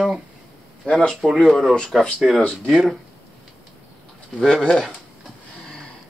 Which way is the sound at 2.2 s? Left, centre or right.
Centre.